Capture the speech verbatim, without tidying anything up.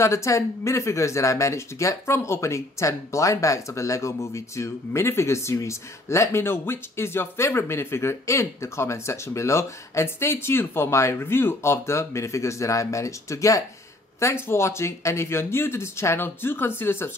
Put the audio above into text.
Are the ten minifigures that I managed to get from opening ten blind bags of the LEGO Movie two minifigure series. Let me know which is your favorite minifigure in the comment section below, and stay tuned for my review of the minifigures that I managed to get. Thanks for watching, and if you're new to this channel, do consider subscribing.